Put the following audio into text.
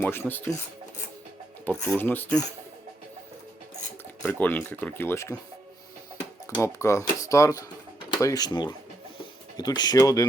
Мощності, потужності. Прикольненька крутілочка. Кнопка старт та і шнур. І тут ще один.